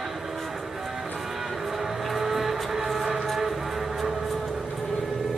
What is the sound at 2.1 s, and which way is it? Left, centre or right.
Vehicle, centre.